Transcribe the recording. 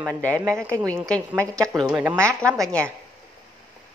Mình để mấy cái chất lượng này nó mát lắm cả nhà.